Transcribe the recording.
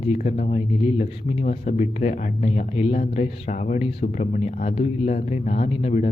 ಜೀ ಕನ್ನಡ ವಾಹಿನಿಲಿ ಲಕ್ಷ್ಮೀ ನಿವಾಸ ಬಿಟ್ಟರೆ ಅಣ್ಣಯ್ಯ, ಇಲ್ಲಾಂದರೆ ಶ್ರಾವಣಿ ಸುಬ್ರಹ್ಮಣ್ಯ, ಅದು ಇಲ್ಲಾಂದರೆ ನಾನಿನ್ನ ಬಿಡ.